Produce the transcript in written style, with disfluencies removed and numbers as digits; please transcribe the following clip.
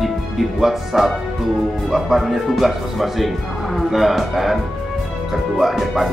Dibuat satu apa namanya tugas masing-masing. Nah kan ketuanya Pak.